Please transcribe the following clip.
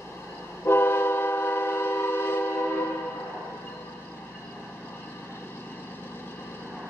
(no speech)